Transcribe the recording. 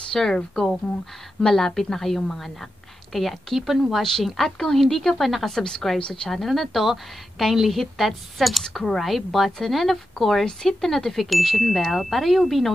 Serve kung malapit na kayong manganak. Kaya keep on watching, at kung hindi ka pa nakasubscribe sa channel na to, kindly hit that subscribe button and of course, hit the notification bell para you'll be